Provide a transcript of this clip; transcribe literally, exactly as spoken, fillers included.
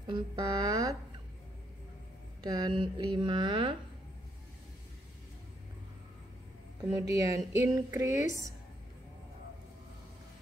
empat, dan lima. Kemudian increase.